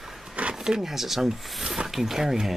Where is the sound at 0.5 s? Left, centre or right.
Centre.